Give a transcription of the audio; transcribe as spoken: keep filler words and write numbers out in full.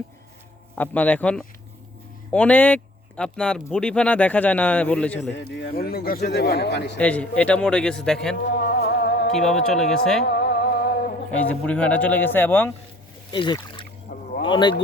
আপনার এখন অনেক আপনার বুড়ি ফেনা দেখা যায় না বললে চলে। এই যে এটা মরে গেছে, দেখেন কিভাবে চলে গেছে। এই যে বুড়ি ফেনাটা চলে গেছে এবং এই যে অনেক।